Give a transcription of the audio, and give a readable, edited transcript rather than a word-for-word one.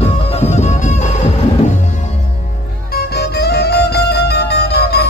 (no speech)